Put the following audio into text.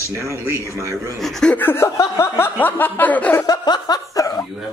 Now leave my room. Do you have